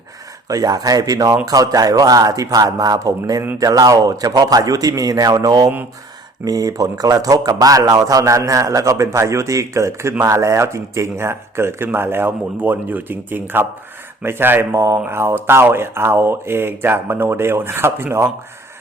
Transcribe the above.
ก็อยากให้พี่น้องเข้าใจว่าที่ผ่านมาผมเน้นจะเล่าเฉพาะพายุที่มีแนวโน้ม มีผลกระทบกับบ้านเราเท่านั้นฮะแล้วก็เป็นพายุที่เกิดขึ้นมาแล้วจริงๆฮะเกิดขึ้นมาแล้วหมุนวนอยู่จริง ๆ ครับ ไม่ใช่มองเอาเต้าเอาเองจากมโนเดลนะครับพี่น้อง